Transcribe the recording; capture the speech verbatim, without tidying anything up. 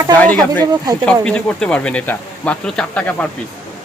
Direct আপনি সবকিছু করতে পারবেন। এটা মাত্র চার টাকা পার পিস।